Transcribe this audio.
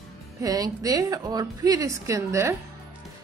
फेंक दें और फिर इसके अंदर।